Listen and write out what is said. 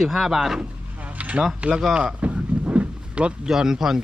15 บาท เนาะแล้วก็ ลดหย่อนผ่อน